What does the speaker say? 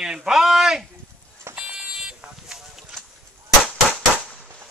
And bye.